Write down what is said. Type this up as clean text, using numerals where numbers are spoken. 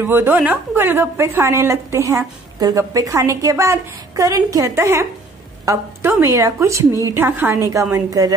वो दोनों गोलगप्पे खाने लगते हैं। गोलगप्पे खाने के बाद करण कहता है, अब तो मेरा कुछ मीठा खाने का मन कर रहा।